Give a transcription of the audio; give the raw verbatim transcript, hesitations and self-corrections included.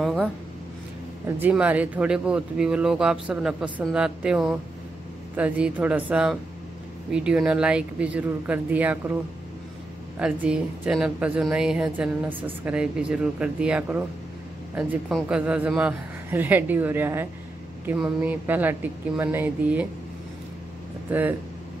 होगा। जी हमारे थोड़े बहुत भी वो लोग आप सब ना पसंद आते हो तो जी थोड़ा सा वीडियो ना लाइक भी ज़रूर कर दिया करो। और जी चैनल पर जो नए हैं चैनल ना सब्सक्राइब भी ज़रूर कर दिया करो। और जी पंकज जमा रेडी हो रहा है कि मम्मी पहला टिक्की मनाई दिए तो।